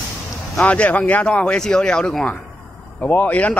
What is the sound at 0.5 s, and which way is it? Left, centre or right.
Speech, centre.